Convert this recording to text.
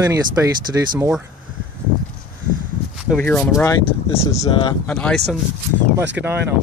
Plenty of space to do some more. Over here on the right, this is an Ison muscadine. I'll